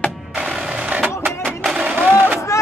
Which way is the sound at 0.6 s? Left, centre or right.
Centre.